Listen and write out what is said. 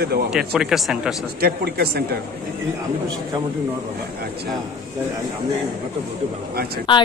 TET পরীক্ষার centre sir. TET পরীক্ষার centre. আমি তো শিক্ষামন্ত্রী নয় বাবা। আচ্ছা। হ্যাঁ, তাই আমি এই ব্যাপারটা বলতে পারবো। আচ্ছা। আর।